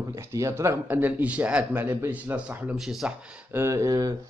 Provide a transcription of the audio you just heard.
في الاحتياط، رغم ان الإشاعات ما على باليش لا صح ولا ماشي صح.